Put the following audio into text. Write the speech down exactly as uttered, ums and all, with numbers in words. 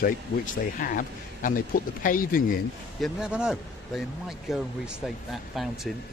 Which they have, and they put the paving in, you never know, they might go and restate that fountain.